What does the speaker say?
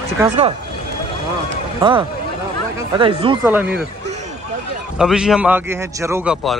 ژٕ کھسکھا؟ हाँ। अरे जू चला नीरज। अभी जी हम आ गए हैं जरोगा पार्क।